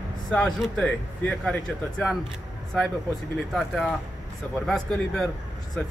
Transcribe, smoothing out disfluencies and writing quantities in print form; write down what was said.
Să ajute fiecare cetățean să aibă posibilitatea să vorbească liber și să